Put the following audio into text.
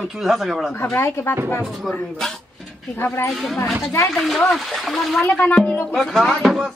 चूल्हा से घबरा। घबराए के बात बा। गर्मी बा। कि घबराए के बात त जाए दई लो, नॉर्मले बना ली लो। बस खा के बस।